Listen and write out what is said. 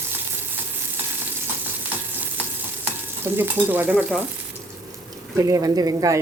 கொஞ்சம் பூண்டு வதங்கட்டும். இதுலேயே வந்து வெங்காயம்.